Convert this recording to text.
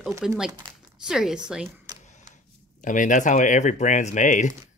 Open, like, seriously. I mean, that's how every brand's made.